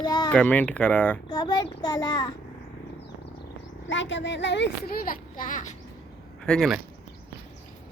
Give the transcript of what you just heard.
Comment करा. Comment करा, like करायला विसरू नका. आहे की नाही?